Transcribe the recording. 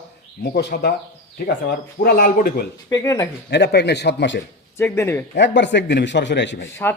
মুখো সাদা, ঠিক আছে, আর পুরা লাল বডি কোল। প্রেগনেন্ট নাকি? এটা প্রেগনেন্ট 7 মাসের। চেক দিয়ে নেবে? একবার চেক দিয়ে নেবে সরাসরি আসি ভাই। 7।